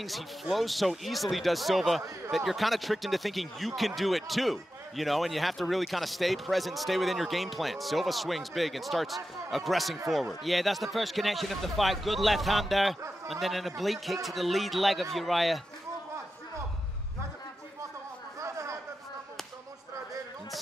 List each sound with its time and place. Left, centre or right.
0.0 s speech: centre
18.4 s chatter: right